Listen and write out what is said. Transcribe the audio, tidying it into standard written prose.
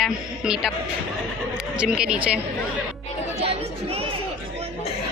Meetup gym के नीचे।